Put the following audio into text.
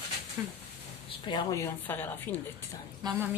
Speriamo di non fare la fine del Titanic. Mamma mia.